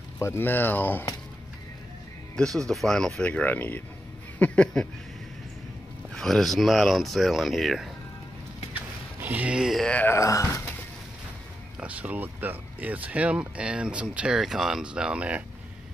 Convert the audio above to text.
But now, this is the final figure I need. But it's not on sale in here. Yeah. I should have looked up. It's him and some Terrorcons down there.